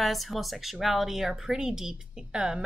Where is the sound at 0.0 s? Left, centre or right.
Centre.